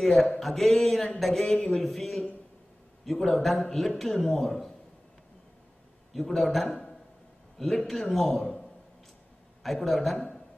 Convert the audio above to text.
Again and again you will feel you could have done little more. You could have done little more. I could have done.